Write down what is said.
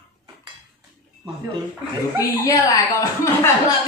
Mantul. Piye lah kok.